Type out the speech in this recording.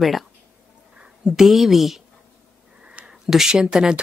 ಬೇಡ. ದೇವಿ, ದುಷ್ಯಂತನ.